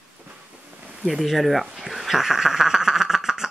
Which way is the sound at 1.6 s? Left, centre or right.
Centre.